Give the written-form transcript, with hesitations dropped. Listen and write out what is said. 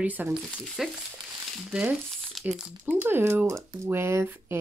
3766. This is blue with